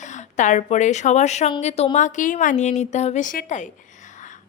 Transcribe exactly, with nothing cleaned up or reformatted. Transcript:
তারপরে সবার সঙ্গে তোমাকেই মানিয়ে নিতে হবে, সেটাই।